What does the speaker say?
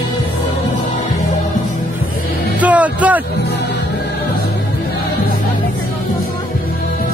Chon, chon.